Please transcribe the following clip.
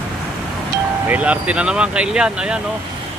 May LRT na naman kailyan. Ayan oh.